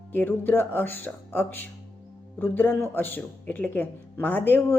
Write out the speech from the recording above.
કે રુદ્ર અક્ષ, રુદ્રનું અશ્રુ, એટલે કે મહાદેવ.